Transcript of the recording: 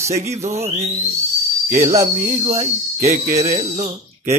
Seguidores, que el amigo hay que quererlo, que